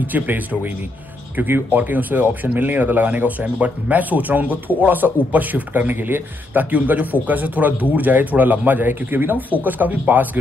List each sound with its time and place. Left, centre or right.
0.0 s speech: right